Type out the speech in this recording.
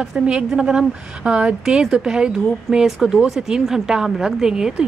हफ्ते में एक दिन अगर हम तेज़ दोपहरी धूप में इसको 2 से 3 घंटा हम रख देंगे तो।